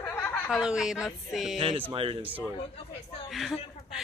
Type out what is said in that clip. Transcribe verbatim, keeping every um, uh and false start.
Halloween, let's see. The pen is mightier than the sword.